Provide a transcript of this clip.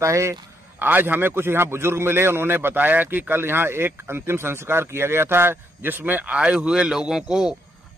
है। आज हमें कुछ यहाँ बुजुर्ग मिले, उन्होंने बताया कि कल यहाँ एक अंतिम संस्कार किया गया था जिसमें आए हुए लोगों को।